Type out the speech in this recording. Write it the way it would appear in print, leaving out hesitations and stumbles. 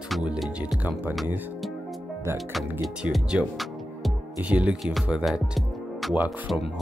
Two legit companies that can get you a job. If you're looking for that work from